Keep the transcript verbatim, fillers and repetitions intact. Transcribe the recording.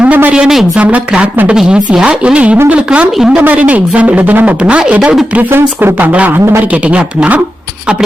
இந்த மாதிரியான எக்ஸாம்லாம் கிராக் பண்றது ஈஸியா, இல்ல இவங்களுக்கெல்லாம் இந்த மாதிரியான எக்ஸாம் எழுதணும் அப்படின்னா ஏதாவது ப்ரிஃபரன்ஸ் கொடுப்பாங்களா, அந்த மாதிரி கேட்டீங்க அப்படின்னா அப்படி.